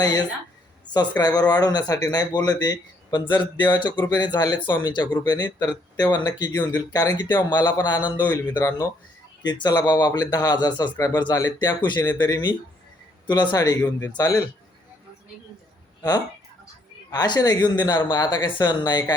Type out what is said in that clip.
नाही, सबस्क्रायबर वाढवण्यासाठी नाही बोलत आहे, पण जर देवाच्या कृपेने झालेत, स्वामींच्या कृपेने, तर तेव्हा नक्की घेऊन देईल. कारण की तेव्हा मला पण आनंद होईल मित्रांनो, की चला बाबा, आपले 10,000 सबस्क्रायबर झाले, त्या खुशीने तरी मी तुला साडी घेऊन देईल. चालेल? हां, असे नाही घेऊन देणार मग. आता काय सण नाही काय.